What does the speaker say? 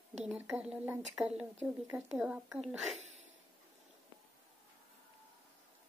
Dinner कर लो, lunch कर लो, जो भी करते हो आप कर लो।